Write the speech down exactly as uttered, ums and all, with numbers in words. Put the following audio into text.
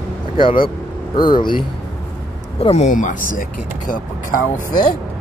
I got up early, but I'm on my second cup of coffee.